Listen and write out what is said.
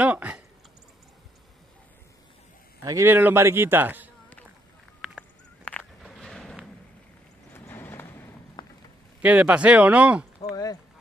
Aquí vienen los mariquitas. ¿Qué, de paseo, no? Joder.